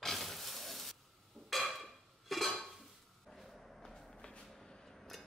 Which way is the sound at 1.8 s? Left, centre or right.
Centre.